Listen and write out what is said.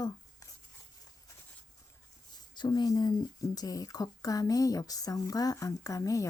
소매는 이제 겉감의 옆선과 안감의